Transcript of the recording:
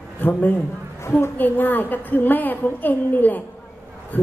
ครับแม่ พูดง่ายๆก็คือแม่ของเองนี่แหละ